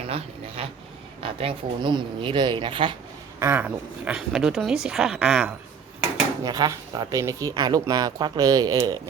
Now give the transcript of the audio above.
เนาะนี่นะคะ แป้งฟูนุ่มอย่างนี้เลยนะคะ ลูกมาดูตรงนี้สิคะ เนี่ยคะตอดไปเมื่อกี้ลูกมาควักเลยเออ